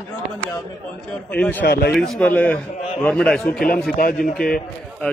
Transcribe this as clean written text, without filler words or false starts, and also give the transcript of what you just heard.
पंजाब में पहुंचे और इंशाअल्लाह। Principal government high school किला मसीता, जिनके।